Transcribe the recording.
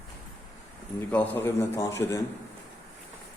İndi qalxaq evlə tanış edin.